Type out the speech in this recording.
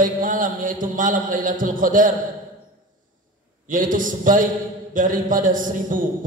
Malam, yaitu malam Lailatul Qadar, yaitu sebaik daripada 1000.